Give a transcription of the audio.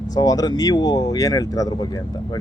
So ಅಂದ್ರೆ ನೀವು ಏನು ಹೇಳ್ತೀರಾ ಅದ್ರ ಬಗ್ಗೆ ಅಂತ?